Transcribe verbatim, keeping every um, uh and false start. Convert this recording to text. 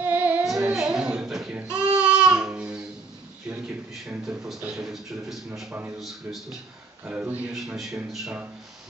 Zajaśniały takie wielkie święte postacie, a więc przede wszystkim nasz Pan Jezus Chrystus, ale również Najświętsza.